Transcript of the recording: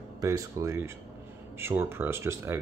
Basically, SurePress just